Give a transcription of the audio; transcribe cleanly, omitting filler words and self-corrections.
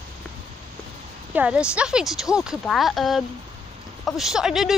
Yeah, there's nothing to talk about. I was starting a new